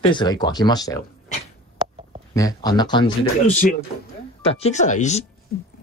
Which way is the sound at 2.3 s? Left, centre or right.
Centre.